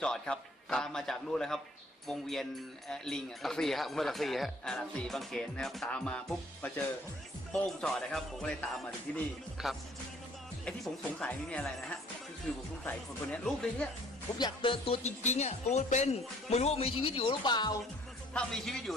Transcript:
จอดครับ ตามมาจากนู่นเลยครับ วงเวียนลิงอะ หลักสี่ฮะผมเป็นหลักสี่ฮะ หลักสี่บางเขนนะครับ ตามมาปุ๊บมาเจอโป้งจอดนะครับ ผมก็เลยตามมาถึงที่นี่ ครับ ไอ้ที่ผมสงสัยไม่มีอะไรนะฮะคือผมสงสัยคนคนนี้รูปเลยเนี่ยผมอยากเจอตัวจริงๆอ่ะตัวเป็นไม่รู้ว่ามีชีวิตอยู่หรือเปล่า ถ้ามีชีวิตอยู่